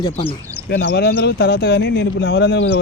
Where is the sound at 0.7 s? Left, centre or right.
Left.